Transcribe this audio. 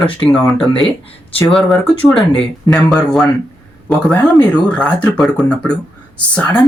Interesting గా ఉంటుంది, చివరి వరకు చూడండి. నెంబర్ 1, ఒకవేళ మీరు రాత్రి పడుకున్నప్పుడు సడన్